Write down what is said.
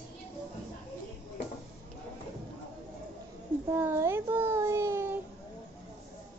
Bye bye.